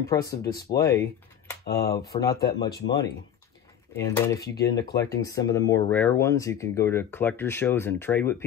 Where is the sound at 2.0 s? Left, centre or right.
Centre.